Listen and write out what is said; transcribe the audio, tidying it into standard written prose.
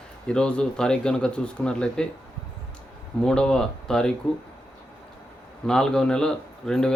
ఈరోజు తారీఖు కనుక చూసుకున్నట్లయితే 3వ తారీఖు 4వ నెల 2000.